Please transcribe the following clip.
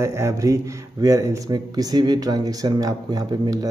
Every where else में किसी भी ट्रांजेक्शन में आपको यहाँ पे मिल रहा है।